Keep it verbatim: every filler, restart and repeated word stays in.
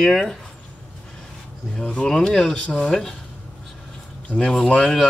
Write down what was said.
Here, and the other one on the other side, and then we'll line it up.